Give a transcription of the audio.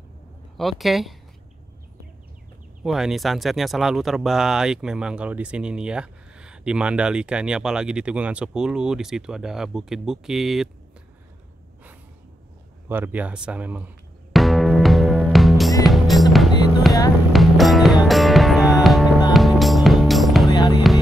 Oke. Wah, ini sunsetnya selalu terbaik memang kalau di sini nih ya. Di Mandalika ini, apalagi di Tikungan 10, di situ ada bukit-bukit. Luar biasa memang. Seperti itu ya. Yang bisa kita ambil untuk sore hari ini.